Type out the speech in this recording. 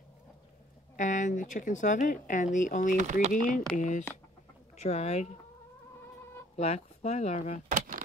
And the chickens love it. And the only ingredient is dried black fly larvae.